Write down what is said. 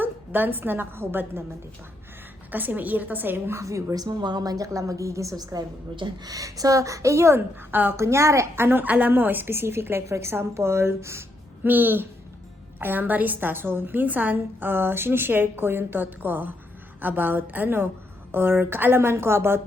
Dance na nakahubad naman, di ba? Kasi may irita sa mga viewers mo, mga manyak lang magiging subscriber mo dyan. So, ayun, kunyari, anong alam mo, specific, like for example, me, I am barista. So, minsan, sinishare ko yung thought ko about, ano, or kaalaman ko about.